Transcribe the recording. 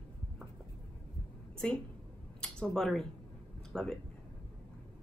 See? So buttery. Love it.